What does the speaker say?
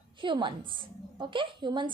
Humans. Okay, humans.